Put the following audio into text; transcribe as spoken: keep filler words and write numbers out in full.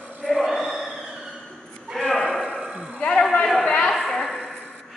You gotta run faster.